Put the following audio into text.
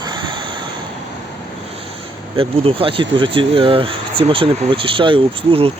Як буду в хаті, то вже ці машини повичищаю, обслужу.